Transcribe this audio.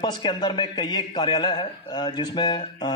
Campus के अंदर में कई एक कार्यालय है जिसमें।